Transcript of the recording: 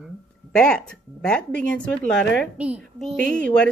Bat. Bat begins with letter B. B. What